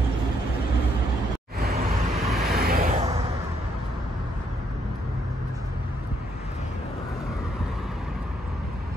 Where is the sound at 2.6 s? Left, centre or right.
Right.